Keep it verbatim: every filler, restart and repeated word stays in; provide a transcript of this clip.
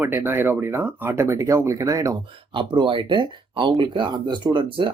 என்ன ஆயிரும் அப்படின்னா ஆட்டோமேட்டிக்காக உங்களுக்கு என்ன ஆகிடும், அப்ரூவ் ஆகிட்டு அவங்களுக்கு அந்த ஸ்டூடெண்ட்ஸு.